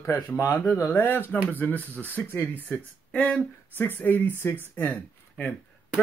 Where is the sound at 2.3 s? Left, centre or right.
Left.